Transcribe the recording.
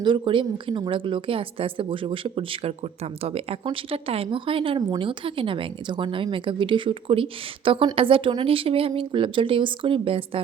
সুন্দর করে মুখে নোংরাগুলোকে আস্তে আস্তে বসে বসে পরিষ্কার করতাম। তবে এখন সেটা টাইমও হয় না আর মনেও থাকে না ব্যাঙে। যখন আমি makeup video shoot করি তখন as a toner হিসেবে আমি গোলাপ জলটা ইউজ করি, ব্যাস।